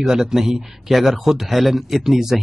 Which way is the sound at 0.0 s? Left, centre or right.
Centre.